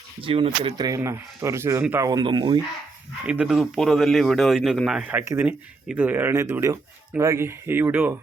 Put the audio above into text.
ಜೀವನ ಚರಿತ್ರೆಯನ್ನು ತೋರಿಸಿದಂಥ ಒಂದು ಮೂವಿ. ಇದ್ರದ್ದು ಪೂರ್ವದಲ್ಲಿ ವಿಡಿಯೋ ಇನ್ನು ನಾ ಹಾಕಿದ್ದೀನಿ. ಇದು ಎರಡನೇದು ವಿಡಿಯೋ. ಹಾಗಾಗಿ ಈ ವಿಡಿಯೋ.